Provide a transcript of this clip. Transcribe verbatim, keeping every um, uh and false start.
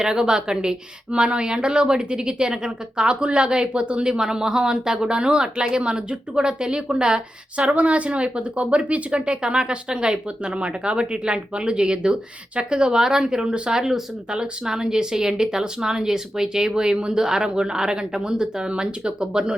తిరగబాకండి. మనం ఎండలో పడి తిరిగితే కనుక కాకుల్లాగా అయిపోతుంది మన మొహం అంతా కూడాను. అట్లాగే మన జుట్టు కూడా తెలియకుండా సర్వనాశనం అయిపోతుంది. కొబ్బరి పీచు కంటే కనా కష్టంగా అయిపోతుంది అనమాట. కాబట్టి ఇట్లాంటి పనులు చేయొద్దు. చక్కగా వారానికి రెండు సార్లు తలకు స్నానం చేసేయండి. తల స్నానం చేసిపోయి చేయబోయే ముందు అర అరగంట ముందు మంచిగా కొబ్బరి నూనె.